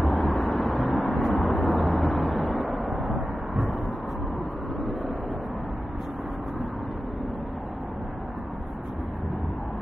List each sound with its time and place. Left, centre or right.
0.0 s vehicle: centre